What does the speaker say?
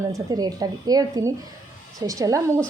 ಒಂದೊಂದು ಸತಿ ರೇಟಾಗಿ ಹೇಳ್ತೀನಿ. ಸೊ ಇಷ್ಟೆಲ್ಲ ಮುಗಿಸ್.